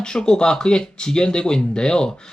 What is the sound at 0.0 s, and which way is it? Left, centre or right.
Speech, left.